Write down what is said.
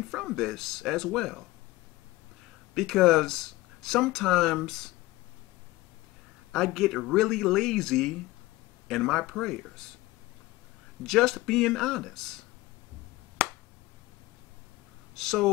From this as well, because sometimes I get really lazy in my prayers. Just being honest. So